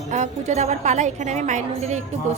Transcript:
পুজো দেওয়ার পালা। এখানে আমি মায়ের মন্দিরে একটু।